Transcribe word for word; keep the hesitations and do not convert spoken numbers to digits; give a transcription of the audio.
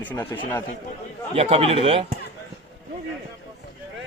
Düşün ateşin ateş. Yakabilirdi.